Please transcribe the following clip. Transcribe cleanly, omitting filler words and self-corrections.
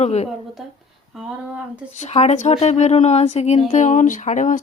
করবো তা? আমারও আনতে 6:30টায় বেরোনো আছে, কিন্তু এখন 5:30।